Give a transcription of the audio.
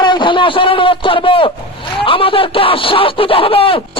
এখানে আসার অনুরোধ করব, আমাদেরকে আশ্বাস দিতে হবে।